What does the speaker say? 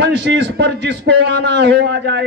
शीश पर जिसको आना हो आ जाए।